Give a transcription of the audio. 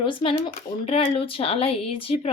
రోజు మనం ఉండ్రాళ్ళు చాలా ఈజీ.